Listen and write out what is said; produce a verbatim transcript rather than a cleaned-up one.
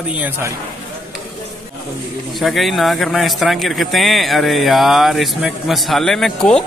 दी हैं सारी। अच्छा कहीं ना करना इस तरह की हरकतें। अरे यार, इसमें मसाले में कोक।